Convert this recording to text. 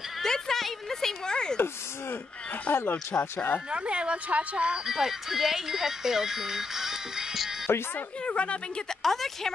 That's not even the same words. I love Cha-Cha. Normally I love Cha-Cha, but today you have failed me. Are you I'm gonna run up and get the other camera.